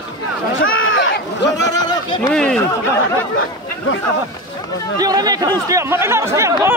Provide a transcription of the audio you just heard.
Tiang reme kedung setiap, mat enak setiap.